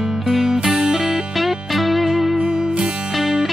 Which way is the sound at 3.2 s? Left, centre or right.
Centre.